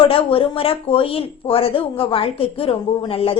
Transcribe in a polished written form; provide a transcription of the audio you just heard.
ஒரு முறை கோயில் போறது உங்க வாழ்க்கைக்கு ரொம்பவும் நல்லது.